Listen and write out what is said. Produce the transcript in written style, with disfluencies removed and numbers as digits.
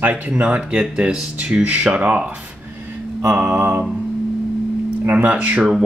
I cannot get this to shut off. And I'm not sure